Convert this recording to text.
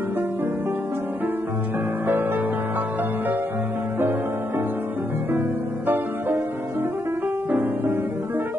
(no speech)